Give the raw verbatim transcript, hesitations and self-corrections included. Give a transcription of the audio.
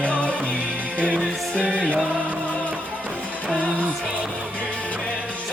이글스여.